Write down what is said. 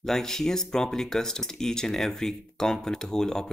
Like, he has properly customized each and every component of the whole